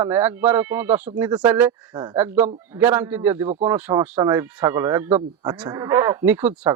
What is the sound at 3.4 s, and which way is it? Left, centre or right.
Speech, right.